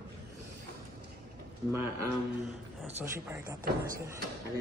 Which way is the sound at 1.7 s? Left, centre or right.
Centre.